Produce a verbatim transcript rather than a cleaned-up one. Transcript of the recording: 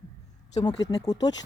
В цьому квітнику точно.